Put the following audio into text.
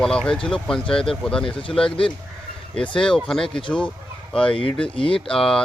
বলা হয়েছিল, পঞ্চায়েতের প্রধান এসেছিল একদিন, এসে ওখানে কিছু ইট আর